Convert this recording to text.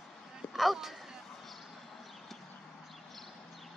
Out.